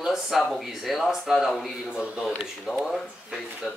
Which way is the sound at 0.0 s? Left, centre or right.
Centre.